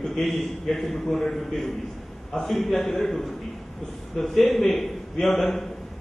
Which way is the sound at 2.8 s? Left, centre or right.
Left.